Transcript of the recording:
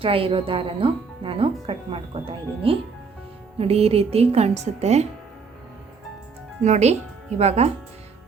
ಇರೋ ದಾರನು ನಾನು ಕಟ್ ಮಾಡ್ಕೋತಾ ಇದ್ದೀನಿ. ನೋಡಿ, ಈ ರೀತಿ ಕಾಣಿಸುತ್ತೆ. ನೋಡಿ, ಇವಾಗ.